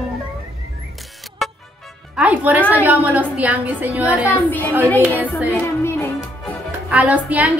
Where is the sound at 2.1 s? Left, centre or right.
Centre.